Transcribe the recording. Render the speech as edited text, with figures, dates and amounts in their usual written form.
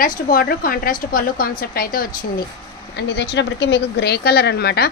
Contrast border, contrast పళ్ళు concept అయితే వచ్చింది. అండ్ ఇది వచ్చేటప్పటికి మీకు గ్రే కలర్ అనమాట.